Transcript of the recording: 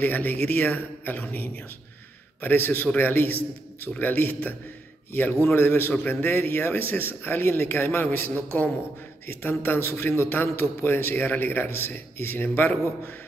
Alegría a los niños. Parece surrealista y a alguno le debe sorprender y a veces a alguien le cae mal, diciendo, ¿cómo? Si están sufriendo tanto pueden llegar a alegrarse. Y sin embargo,